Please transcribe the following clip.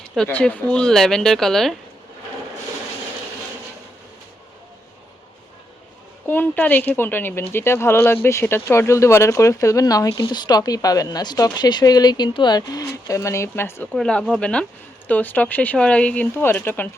এটা হচ্ছে ফুল lavender colour. কোনটা রেখে কোনটা নেবেন, যেটা ভালো লাগবে সেটা চটজলদি অর্ডার করে ফেলবেন, না হয় কিন্তু স্টকেই পাবেন না। স্টক শেষ হয়ে গেলেই কিন্তু আর মানে মেসেজ করে লাভ হবে না। তো স্টক শেষ হওয়ার আগে কিন্তু অর্ডারটা কনফার্ম।